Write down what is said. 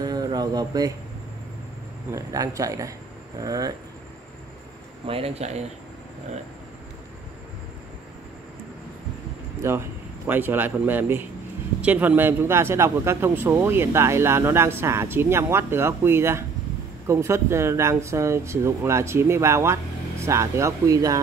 RGP. Đấy, đang chạy đây. Đấy. Máy đang chạy này. Đấy. Rồi, quay trở lại phần mềm đi. Trên phần mềm chúng ta sẽ đọc được các thông số. Hiện tại là nó đang xả 95W từ ắc quy ra. Công suất đang sử dụng là 93W, xả từ ắc quy ra.